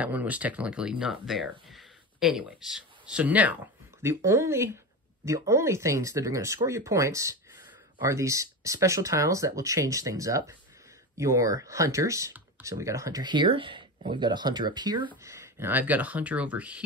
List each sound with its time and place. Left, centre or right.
0.0 s speech: centre